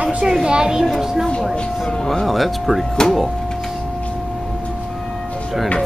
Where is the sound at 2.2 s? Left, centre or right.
Centre.